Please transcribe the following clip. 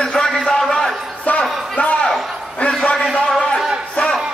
This drug is our right. Stop now. This drug is our right. Stop.